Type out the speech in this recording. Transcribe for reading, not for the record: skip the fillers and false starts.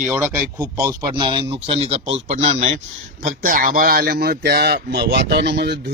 एवढा काही खूप पाऊस पडणार नाही, नुकसानीचा पाऊस पडणार नाही. फक्त आभाळ आल्यामुळे त्या वातावरणामध्ये.